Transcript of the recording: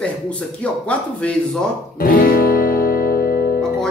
Percurso aqui, ó, 4 vezes, ó. Mi, acorde.